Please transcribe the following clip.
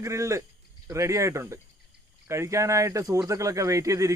Grill ready ആയിട്ടുണ്ട്. കഴിക്കാനായിട്ട് സുഹൃത്തുക്കളൊക്കെ wait ചെയ്തിരിക്കും.